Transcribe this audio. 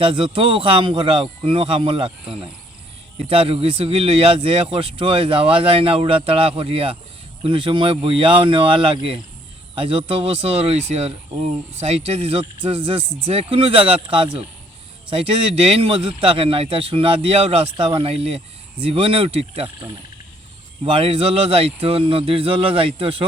তা যতউ কাম করাও, কুনু কামো লাগতো নায়। ইতা রুগী সুগী লইয়া যে কষ্ট অয়, যাওয়া যায় না উড়াতাড়া করিয়া, কুনু সময় বইয়াও নেওয়া লাগে। আর যত বছর অইছে, আর অউ সাইডেদি যত যে কুনু জাগাত কাজ অউক, সাইডেদি ড্রেন মজুত থাকে না, ইতা সোনা দিয়াও রাস্তা বানাইলে জীবনেও ঠিক থাকতো নায়। বাড়ির জলও যাইতো, নদীর জলও যাইতো, সব।